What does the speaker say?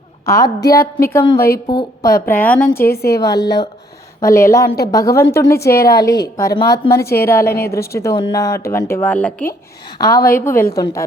ఆధ్యాత్మికం వైపు ప్రయాణం చేసే వాళ్ళు ఎలా అంటే భగవంతుడిని చేరాలి, పరమాత్మని చేరాలనే దృష్టితో ఉన్నటువంటి వాళ్ళకి ఆ వైపు వెళ్తుంటారు.